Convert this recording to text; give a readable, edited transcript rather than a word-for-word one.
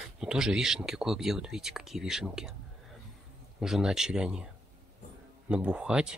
Но тоже вишенки кое-где, вот видите, какие вишенки. Уже начали они набухать.